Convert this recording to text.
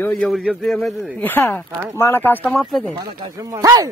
ఎవరు చెప్తే ఏమవుతుంది? మన కష్టం వస్తుంది. మన కష్టం.